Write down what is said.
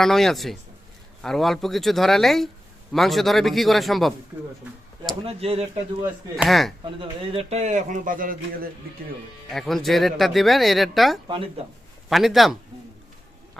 ধরানোই আছে, আর অল্প কিছু ধরালেই মাংস ধরে বিক্রি করা সম্ভব। বিক্রি করা সম্ভব। এখন যে রেটটা দেবো আজকে, মানে এই রেটটাই এখন বাজারে দিয়ে গেলে বিক্রি হবে। এখন যে রেটটা দিবেন এই রেটটা পানির দাম। পানির দাম।